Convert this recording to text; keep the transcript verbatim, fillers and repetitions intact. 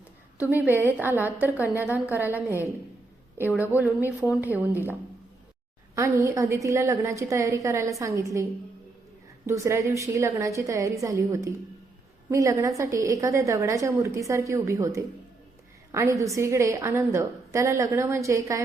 तुम्ही वेळेत आलात तर कन्यादान करायला मिळेल. एवढं बोलून मी फोन ठेवून दिला आणि अदितीला लग्नाची तयारी करायला सांगितली. दुसऱ्या दिवशी लग्नाची तयारी झाली होती. मी लग्नासाठी एखाद्या दगडाच्या मूर्तीसारखी उभी होते आणि दुसरीकडे आनंद, त्याला लग्न म्हणजे काय.